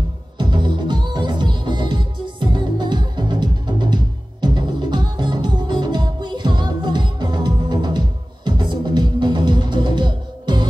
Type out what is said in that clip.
Always dreaming in December of the moment that we have right now. So meet me under the.